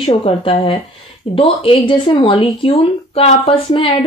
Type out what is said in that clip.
Show करता है। दो एक जैसे मॉलिक्यूल का आपस में ऐड।